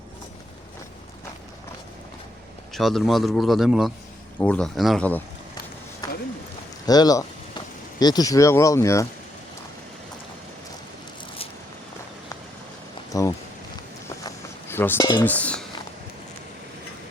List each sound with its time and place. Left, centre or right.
2.7 s a man's voice: centre
6.8 s speech: centre
13.1 s a sound: centre